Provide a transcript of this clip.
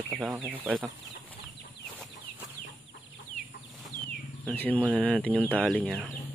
Kaya pala. Pansin muna natin yung tali niya.